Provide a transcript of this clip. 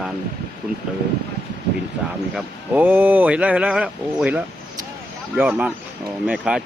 านคุณเตอปิ่นสามนี่ครับ โอ้เห็นแล้วเห็นแล้วเห็นแล้วโอ้เห็นแล้ว ยอดมันโอ้แม่ค้า